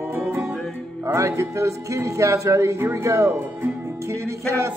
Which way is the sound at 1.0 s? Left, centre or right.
Right.